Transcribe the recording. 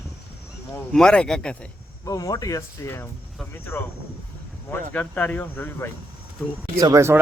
મારે કાકા થાય. બહુ મોટી હસ્તી એમ તો. મિત્રો, મોજ કરતા રહ્યો રવિભાઈ. ભાઈ.